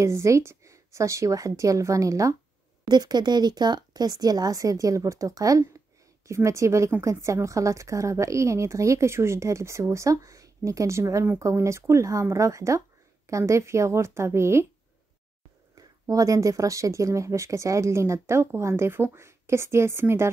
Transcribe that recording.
الزيت، sachet واحد ديال الفانيلا. نضيف كذلك كاس ديال العصير ديال البرتقال. كيف ما تيبان لكم كنستعمل الخلاط الكهربائي، يعني دغيا كتوجد هاد البسبوسه، يعني كنجمعوا المكونات كلها مرة واحدة. كنضيف ياغورت طبيعي وغادي نضيف رشه ديال الملح باش كتعادل لينا الذوق، وغنضيفوا كاس ديال السميده.